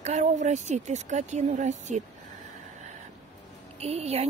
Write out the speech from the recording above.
Коров растит, и скотину растит. И я